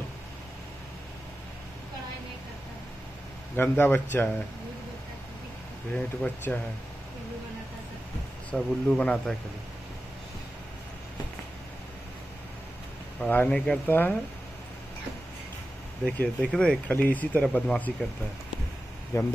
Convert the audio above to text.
पढ़ाई नहीं करता है, गंदा बच्चा है, झूठ बोलता है, खाली भेंट बच्चा है, उल्लू बनाता है, सब उल्लू बनाता है, खाली पढ़ाई नहीं करता है। देखिए देख रहे, खाली इसी तरह बदमाशी करता है, गंदा।